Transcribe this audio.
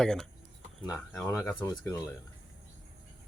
লাগে না। না, এখন আর কাঁচামরিচ কিনা লাগে না।